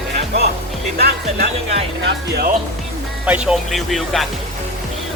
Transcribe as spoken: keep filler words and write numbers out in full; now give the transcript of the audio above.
นะฮะก็ติดตั้งเสร็จแล้วยังไงนะครับ เดี๋ยว ไปชมรีวิวกัน